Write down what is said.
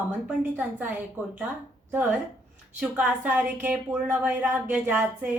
वामन पंडितांचा आहे. कोणता? तर शुकासारिखे पूर्ण वैराग्य ज्याचे.